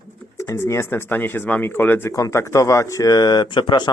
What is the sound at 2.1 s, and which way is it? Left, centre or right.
Speech, left.